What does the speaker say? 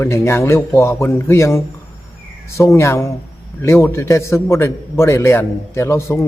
พิ่นแฮ่งย่างเร็วกว่า เพิ่นคือยังทรงย่างเร็ว แต่ซึ่งบ่ได้แล่น แต่ลาวทรง